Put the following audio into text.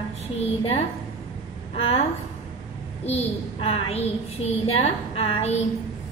Sheila A E I, Sheila I.